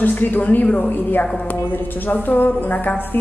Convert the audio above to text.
Escrito un libro iría como derechos de autor, una canción.